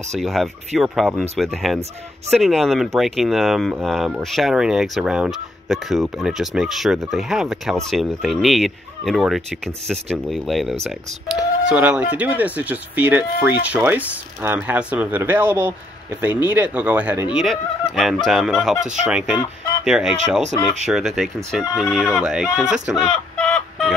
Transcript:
So you'll have fewer problems with the hens sitting on them and breaking them, or shattering eggs around the coop, and it just makes sure that they have the calcium that they need in order to consistently lay those eggs. So what I like to do with this is just feed it free choice, have some of it available. If they need it, they'll go ahead and eat it, and it'll help to strengthen their eggshells and make sure that they continue to lay consistently.